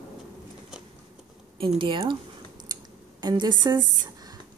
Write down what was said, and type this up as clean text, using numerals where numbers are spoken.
India, and this is